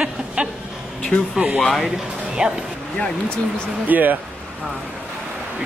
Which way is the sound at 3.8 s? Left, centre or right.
Right.